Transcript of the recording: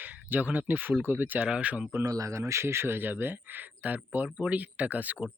যখন আপনি ফুলকপির চারা সম্পূর্ণ লাগানো শেষ হয়ে যাবে, তার পরপরই একটা কাজ করতে।